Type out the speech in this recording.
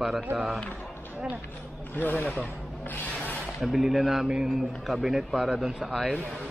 Para sa... Hindi, okay na to. Nabili na namin cabinet para doon sa aisle.